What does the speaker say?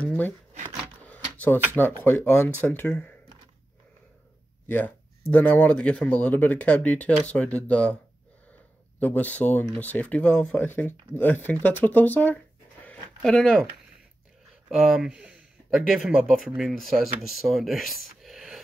So it's not quite on center. Yeah. Then I wanted to give him a little bit of cab detail, so I did the whistle and the safety valve. I think that's what those are. I don't know. I gave him a buffer beam the size of his cylinders.